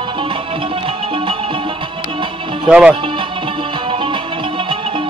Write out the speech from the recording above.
शाबाश।